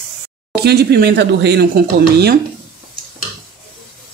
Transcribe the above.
Um pouquinho de pimenta do reino com cominho.